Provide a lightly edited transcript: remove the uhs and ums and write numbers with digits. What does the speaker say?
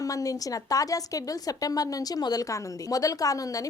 సంబంధించిన తాజా schedule September నుంచి మొదలు కానుందని.